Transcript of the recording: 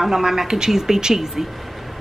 I know my mac and cheese be cheesy.